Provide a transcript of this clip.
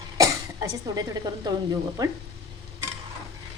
असेच थोडे थोडे करून तळून घेऊ आपण.